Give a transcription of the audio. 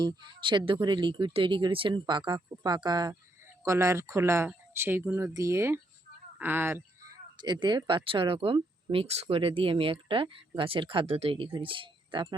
সেদ্ধ করে লিকুইড তৈরি করেছেন, পাকা পাকা কলার খোলা সেইগুলো দিয়ে, আর এতে 5-6 রকম মিক্স করে দিয়ে আমি একটা গাছের খাদ্য তৈরি করেছি। তা আপনার।